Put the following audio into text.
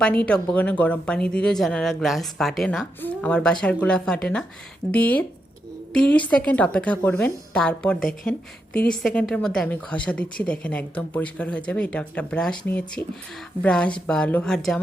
পানি, টকবগানো গরম পানি দিলেও জানালা গ্লাস ফাটে না, আমার বাসারগুলা ফাটে না। দিয়ে 30 সেকেন্ড অপেক্ষা করবেন, তারপর দেখেন 30 সেকেন্ডের মধ্যে আমি ঘষা দিচ্ছি, দেখেন একদম পরিষ্কার হয়ে যাবে। এটা একটা ব্রাশ নিয়েছি, ব্রাশ বা লোহার জামা।